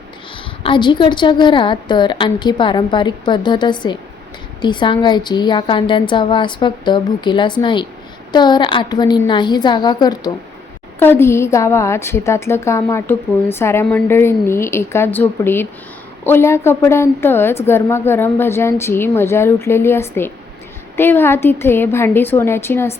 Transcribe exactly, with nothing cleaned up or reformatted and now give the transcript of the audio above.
आजीकडच्या घरात तर आणखी पारंपरिक पद्धत असे. ती सांगायची, या कांद्यांचा वास फक्त भुकेलाच नाही, तर आठवणींनाही जागा करतो. कधी गावात शेतातलं काम आटोपून साऱ्या मंडळींनी एकाच झोपडीत ओल्या कपड्यांतच गरमागरम भज्यांची मजा लुटलेली असते, तेव्हा तिथे भांडी सोन्याची नसतात.